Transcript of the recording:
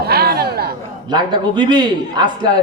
ডাক দেখো বিবি, আজকে।